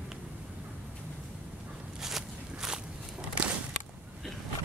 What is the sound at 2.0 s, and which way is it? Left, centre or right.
Walk, centre.